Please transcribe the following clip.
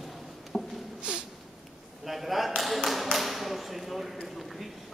La grazia del nostro Signore Gesù Cristo.